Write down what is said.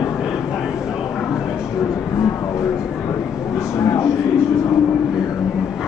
Extras, green colors, there's so many shades just off of hair.